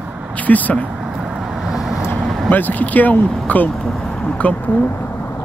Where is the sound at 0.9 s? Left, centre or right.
Centre.